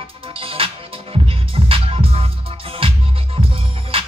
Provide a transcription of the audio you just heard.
(no speech)